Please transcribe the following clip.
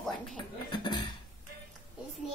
है, इसलिए।